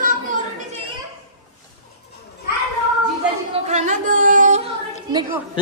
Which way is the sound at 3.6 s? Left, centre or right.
Right.